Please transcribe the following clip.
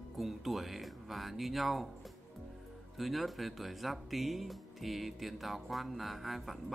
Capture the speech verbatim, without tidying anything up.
cùng tuổi và như nhau. Thứ nhất, về tuổi Giáp Tý thì tiền tào quan là hai vạn.